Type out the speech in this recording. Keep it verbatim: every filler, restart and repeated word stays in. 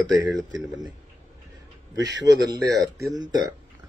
ಕತೆ ಹೇಳ್ತೀನಿ ಬನ್ನಿ. ವಿಶ್ವದಲ್ಲೇ ಅತ್ಯಂತ